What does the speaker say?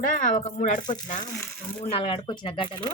కూడా ఒక 3 అడుకొచ్చిన, 3-4 అడుకొచ్చిన గడ్డలు.